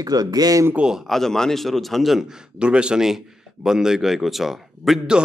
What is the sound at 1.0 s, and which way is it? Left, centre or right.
Speech, centre.